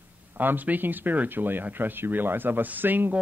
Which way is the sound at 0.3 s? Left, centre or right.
Right.